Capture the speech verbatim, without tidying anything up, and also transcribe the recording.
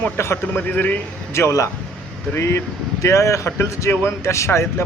मोठ्या हॉटेलमध्ये जरी जेवला तरी त्या हॉटेलचं जेवण त्या शाळेतल्या.